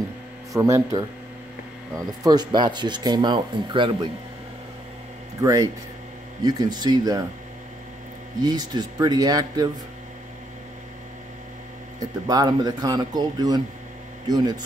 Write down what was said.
Fermentor. The first batch just came out incredibly great. You can see the yeast is pretty active at the bottom of the conical doing its